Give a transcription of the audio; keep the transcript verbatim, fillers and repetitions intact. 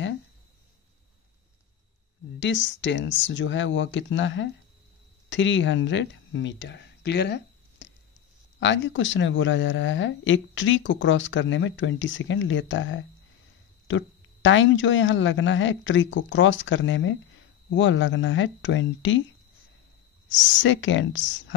Distance जो है वह कितना है, three hundred metre. Clear है। आगे क्वेश्चन में बोला जा रहा है एक ट्री को क्रॉस करने में ट्वेंटी सेकेंड लेता है, तो टाइम जो यहाँ लगना है एक ट्री को क्रॉस करने में वह लगना है ट्वेंटी सेकेंड्स।